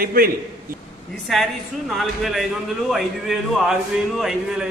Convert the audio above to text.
అయిపోయినాయి. ఈ శారీస్ 4500, 5000, 6000, 5500.